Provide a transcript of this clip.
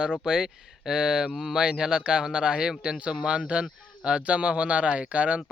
रुपये महिन्याला काय होणार आहे, त्यांचं मानधन जमा होणार आहे. कारण.